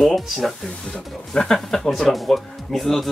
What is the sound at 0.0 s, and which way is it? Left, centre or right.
Speech, centre.